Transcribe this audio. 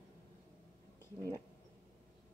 Aquí, mira.